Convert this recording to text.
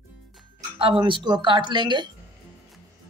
अब हम इसको काट लेंगे।